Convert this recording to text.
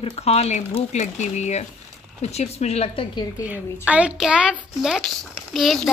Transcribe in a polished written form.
फिर खा लें, भूख लगी हुई है। तो चिप्स मुझे लगता है गिर गई है बीच में। Alkaf, let's taste.